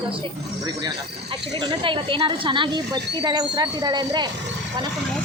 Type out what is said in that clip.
ಅಷ್ಟೇ. ಆ್ಯಕ್ಚುಲಿ ವಿನುತಾ ಇವತ್ತೇನಾದ್ರು ಚೆನ್ನಾಗಿ ಬದುಕಿದ್ದಾಳೆ, ಉಸಿರಾಡ್ತಿದ್ದಾಳೆ ಅಂದರೆ one of the most.